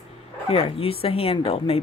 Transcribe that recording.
Here, use the handle. Maybe.